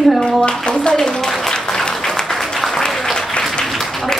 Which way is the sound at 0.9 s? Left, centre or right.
Centre.